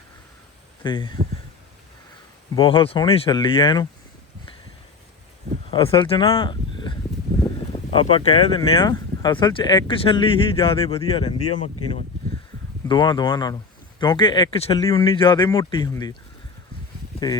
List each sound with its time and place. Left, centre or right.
0.8 s speech: centre
2.6 s speech: centre
5.7 s speech: centre
7.9 s speech: centre
12.9 s speech: centre